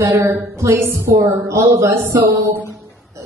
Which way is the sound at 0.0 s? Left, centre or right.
Right.